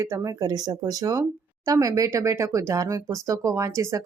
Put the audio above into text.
તમે કરી શકો છો. તમે બેઠા બેઠા કોઈ ધાર્મિક પુસ્તકો વાંચી શકો.